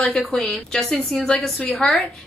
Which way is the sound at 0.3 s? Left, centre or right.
Centre.